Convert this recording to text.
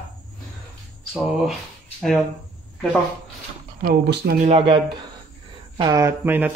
So, ayun. Ito, naubos na nila agad. At may